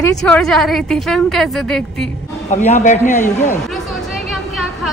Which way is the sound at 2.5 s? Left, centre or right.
Left.